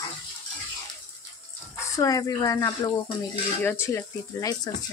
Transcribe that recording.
So everyone, आप लोगों को मेरी वीडियो अच्छी लगती है तो लाइक सब्सक्राइब।